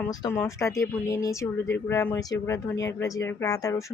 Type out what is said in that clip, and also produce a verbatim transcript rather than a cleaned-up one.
সমস্ত মশলা দিয়ে বুনিয়ে নিয়েছি, হলুদের গুঁড়া, মরিচের গুঁড়া, ধনিয়ার গুঁড়া, জিরার গুঁড়া, আদা রসুন।